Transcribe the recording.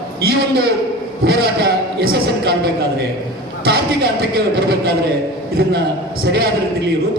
ಈ ಒಂದು ಹೋರಾಟ ಯಶಸ್ಸನ್ನು ಕಾಣಬೇಕಾದ್ರೆ, ತಾರ್ಕಿಕ ಹಂತಕ್ಕೆ ಬರಬೇಕಾದ್ರೆ ಇದನ್ನ ಸರಿಯಾದ ರೀತಿಯಲ್ಲಿ ರೂಪ.